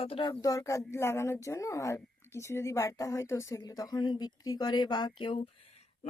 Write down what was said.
যতটা দরকার লাগানোর জন্য, আর কিছু যদি বাড়তা হয় তো সেগুলো তখন বিক্রি করে বা কেউ।